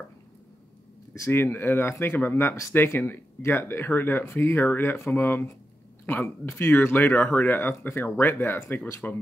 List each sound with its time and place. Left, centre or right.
1.3 s speech: left